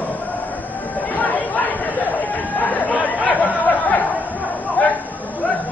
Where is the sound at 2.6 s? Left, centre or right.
Left.